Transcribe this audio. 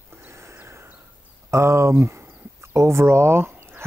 Overall,